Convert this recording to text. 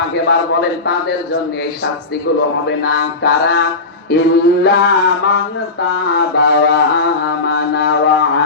এবার বলেন তাদের জন্য এই শাস্তিগুলো হবে না। কারা? ইল্লা মান তাবা ওয়া আমানা ওয়া।